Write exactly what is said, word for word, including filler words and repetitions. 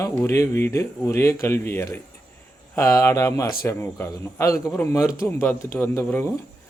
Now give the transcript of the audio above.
ஒரே வீடு, ஒரே கல்வி அறை, ஆடாமல் அசையாமல் உட்காரணும். அதுக்கப்புறம் மருத்துவம் பார்த்துட்டு வந்த பிறகும்.